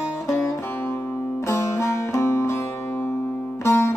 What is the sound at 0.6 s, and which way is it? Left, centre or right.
Music, left.